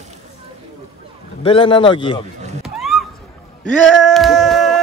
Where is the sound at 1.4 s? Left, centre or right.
Centre.